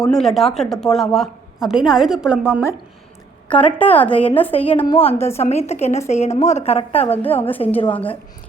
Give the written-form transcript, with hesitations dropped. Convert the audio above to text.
ஒன்றும் இல்லை, டாக்டர்கிட்ட போகலாம் வா அப்படின்னு அழுது புலம்பாமல் கரெக்டாக அதை என்ன செய்யணுமோ, அந்த சமயத்துக்கு என்ன செய்யணுமோ அதை கரெக்டாக வந்து அவங்க செஞ்சுருவாங்க.